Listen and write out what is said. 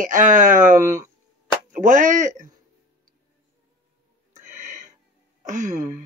What?